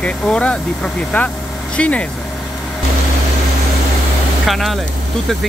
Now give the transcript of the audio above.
Che ora di proprietà cinese. Canale tutte.